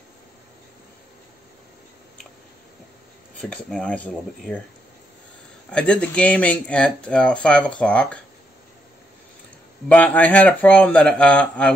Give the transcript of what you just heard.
Fix up my eyes a little bit here. I did the gaming at 5 o'clock, but I had a problem that I